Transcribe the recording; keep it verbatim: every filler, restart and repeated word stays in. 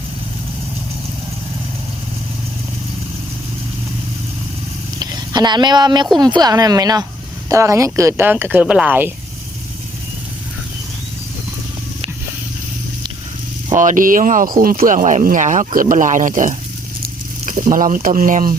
ขนาดไม่ว่าแม่คุ้มเฟืองนั่นไหมเนาะแต่ว่าก็ยังเกิดแต่ก็เกิดบ่หลาย พอดีของเราคุ้มเฟืองไว้มันหยาเราเกิดบ่หลายเนาะจ้ะ เกิดมาลำต้มแนม